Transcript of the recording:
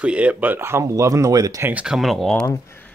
It, but I'm loving the way the tank's coming along.